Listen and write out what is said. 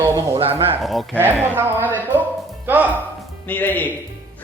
ตมโหฬารมาก โอเค แถมพอทำออกมาเสร็จปุ๊บก็นี่ได้อีก